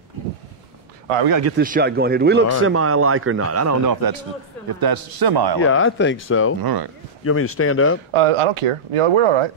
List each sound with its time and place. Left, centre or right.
1.4 s a man's voice: centre; by 5.6 s right
5.6 s speech: centre
6.6 s a man's voice: right
7.2 s speech: left
8.1 s speech: right